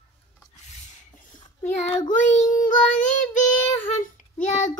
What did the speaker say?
We are going on a bear hunt. We are